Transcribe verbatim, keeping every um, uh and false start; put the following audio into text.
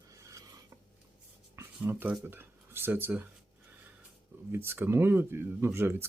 Отак от. Все це відсканую, ну, вже.